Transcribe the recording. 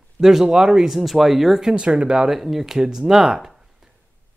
There's a lot of reasons why you're concerned about it and your kid's not.